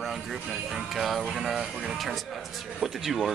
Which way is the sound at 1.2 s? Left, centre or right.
Centre.